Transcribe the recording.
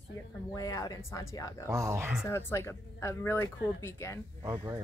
See it from way out in Santiago. Wow. So it's like a really cool beacon. Oh, great.